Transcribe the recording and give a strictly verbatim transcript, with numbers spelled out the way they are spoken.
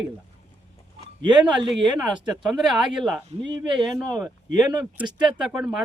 ಇಲ್ಲ. ಏನು ಅಲ್ಲಿಗೆ ಏನು ಅಷ್ಟೇ ತೊಂದರೆ ಆಗಿಲ್ಲ. ನೀವೇ ಏನೋ ಏನೋ ಪ್ರಿಸ್ಟೆ ತಗೊಂಡು.